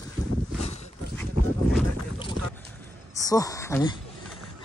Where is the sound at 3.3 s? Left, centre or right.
Centre.